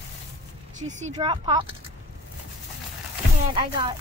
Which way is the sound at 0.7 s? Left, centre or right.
Right.